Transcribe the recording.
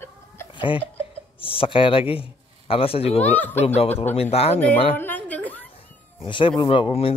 Oke, sekali lagi, karena saya juga belum dapat permintaan gimana? Juga. Saya belum dapat permintaan.